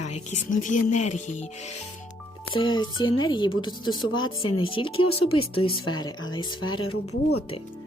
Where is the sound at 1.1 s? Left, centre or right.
Left.